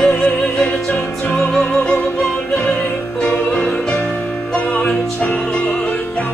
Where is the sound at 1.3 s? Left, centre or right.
Centre.